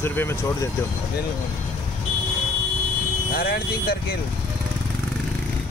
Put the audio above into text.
रुपये में छोड़ देते हो? बिल्कुल। नारायण सिंह सर्किल।